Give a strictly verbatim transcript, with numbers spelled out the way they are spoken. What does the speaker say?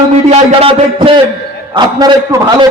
মিডিয়ায় যারা দেখছেন, আপনারা একটু ভালো।